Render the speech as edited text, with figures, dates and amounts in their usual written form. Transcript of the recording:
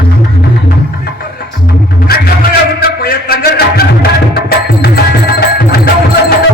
கட்ட கொய்யா குட்ட கொய்ய தங்க.